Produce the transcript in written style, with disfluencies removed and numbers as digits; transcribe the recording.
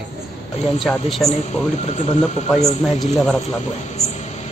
यांच्या आदेशाने कोविड प्रतिबंधक उपाययोजना ह्या जिल्ह्याभरात लागू आहे.